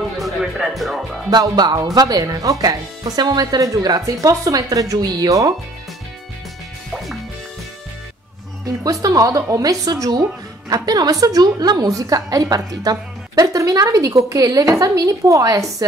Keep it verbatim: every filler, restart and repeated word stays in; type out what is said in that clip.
Uno, due, tre, prova. Bau bau, va bene, ok. Possiamo mettere giù, grazie. Posso mettere giù io? In questo modo ho messo giù, appena ho messo giù la musica è ripartita. Per terminare vi dico che Leviathan Mini può essere